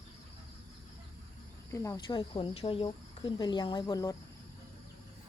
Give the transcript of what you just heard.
ที่เราช่วยขนช่วยยกขึ้นไปเลี้ยงไว้บนรถ